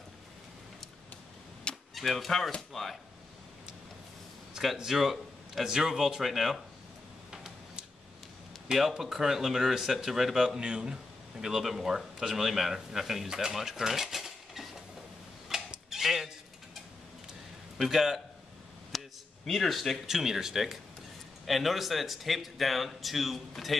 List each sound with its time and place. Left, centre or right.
2.0 s speech: centre
4.7 s speech: centre
7.2 s a sound: centre
8.7 s speech: centre
10.6 s speech: centre
11.4 s speech: centre
13.3 s cutlery: centre
17.8 s speech: centre
18.9 s a sound: centre
20.1 s speech: centre